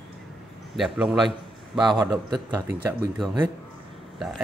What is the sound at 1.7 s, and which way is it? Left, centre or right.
Speech, centre.